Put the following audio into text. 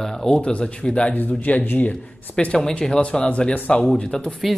outras atividades do dia a dia, especialmente relacionadas ali à saúde, tanto física